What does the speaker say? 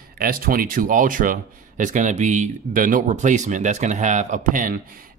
S22 Ultra is going to be the Note replacement that's going to have a pen.